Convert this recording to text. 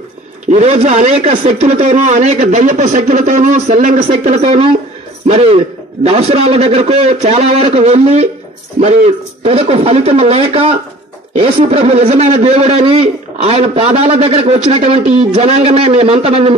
ఈరోజు అనేక శక్తులతోనూ, అనేక దయ్యపు శక్తులతోనూ, సెల్లంగ శక్తులతోనూ మరి దాసురాల దగ్గరకు చాలా వరకు వెళ్ళి మరి తుదకు ఫలితం లేక యేసు ప్రభు నిజమైన దేవుడని ఆయన పాదాల దగ్గరకు వచ్చినటువంటి ఈ జనాంగమే మేమంతమంది.